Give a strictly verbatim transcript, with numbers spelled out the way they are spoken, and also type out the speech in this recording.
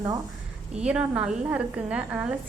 ஈரம் நல்லா இருக்குங்க. அதனால்.